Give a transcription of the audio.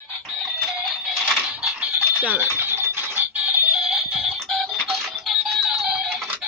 算了。